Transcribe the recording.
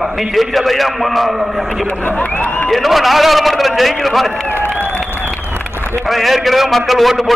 நீ ஜெயிச்சாதையா அமைக்க முடியும். என்னமோ நாடாளுமன்றத்தில் ஜெயிக்கிற மாதிரி. ஏற்கனவே மக்கள் ஓட்டு போட்டு.